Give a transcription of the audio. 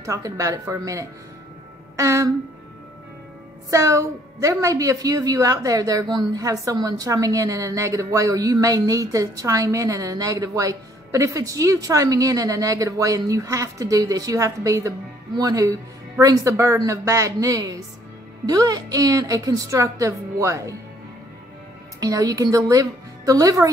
Talking about it for a minute. So there may be a few of you out there that are going to have someone chiming in in a negative way, or you may need to chime in in a negative way. But if it's you chiming in in a negative way and you have to do this, you have to be the one who brings the burden of bad news, do it in a constructive way. You know, you can delivery.